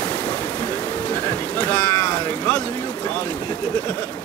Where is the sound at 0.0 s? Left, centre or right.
Left.